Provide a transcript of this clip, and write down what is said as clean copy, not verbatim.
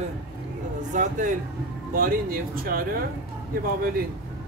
զատել բարին եւ չարը եւ ավելին։